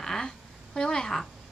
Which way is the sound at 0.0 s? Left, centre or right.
Centre.